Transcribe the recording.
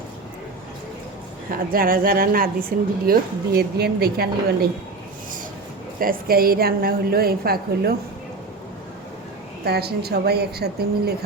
আর যারা যারা না দিছেন ভিডিও দিয়ে দিয়েন, দেখা নিবেন। আজকে এই রান্না হলো, এই ফাঁক হলো। তা আসেন সবাই একসাথে মিলে।